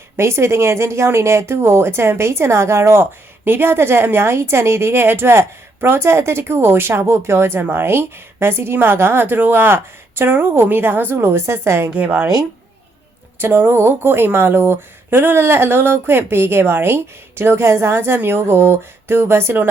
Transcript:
မိတ်ဆွေသူငယ်ချင်းတယောက်အနေနဲ့သူ့ကိုအကြံပေးချင်တာကတော့နည်းပြသက်တမ်းအများကြီးကျန်နေသေးတဲ့အတွက် project အသစ်တစ်ခုကိုရှာဖို့ပြောချင်ပါတယ်။ Man City မှာကသူတို့ကကျွန်တော်တို့ကိုမိသားစုလိုဆက်ဆံခဲ့ပါတယ်။ကျွန်တော်တို့ကိုကိုယ့်အိမ်မှာလိုလွတ်လွတ်လပ်လပ်အလုပ်လုပ်ခွင့်ပေးခဲ့ပါတယ်။ဒီလိုခံစားချက်မျိုးကိုသူဘာစီလို